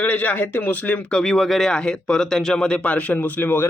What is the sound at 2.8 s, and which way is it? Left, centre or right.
Speech, left.